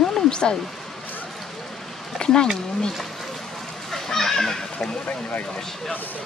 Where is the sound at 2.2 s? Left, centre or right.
Left.